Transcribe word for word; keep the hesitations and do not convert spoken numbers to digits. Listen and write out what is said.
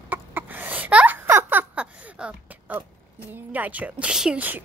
oh, oh, Nitro.